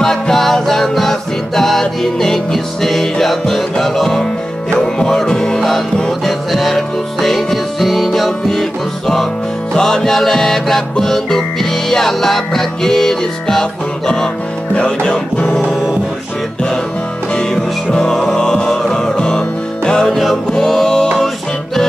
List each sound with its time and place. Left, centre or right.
0.0 s music: centre
17.4 s music: centre
20.1 s music: centre